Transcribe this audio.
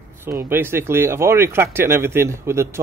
So basically, I've already cracked it and everything with the